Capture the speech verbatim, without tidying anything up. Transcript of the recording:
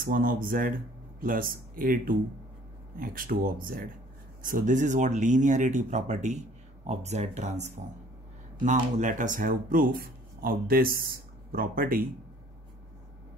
One of z plus a two x two of z. So this is what linearity property of Z transform. Now let us have proof of this property.